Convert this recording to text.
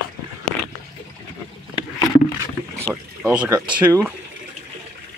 So I also got two.